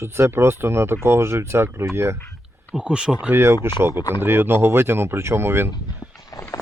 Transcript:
Що це просто на такого живця клює. Окушок. Клює окушок. От Андрій одного витягнув, причому він.